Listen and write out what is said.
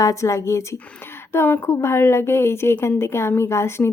গাছ লাগিয়েছি। তো আমার খুব ভালো লাগে এই যে এখান থেকে আমি গাছ।